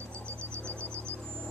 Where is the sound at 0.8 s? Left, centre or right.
Right.